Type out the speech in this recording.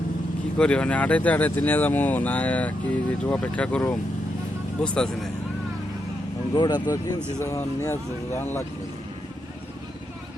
কি করি, মানে আটাইতে আটাইতে নিয়ে যাবো না কি একটু অপেক্ষা করুম, বুঝতেছি না। গরুটা তো কিনছি যখন নিয়ে যান লাগবে।